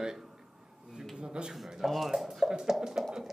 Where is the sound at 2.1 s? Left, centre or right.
Centre.